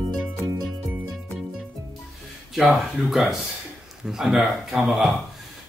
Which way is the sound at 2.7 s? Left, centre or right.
Centre.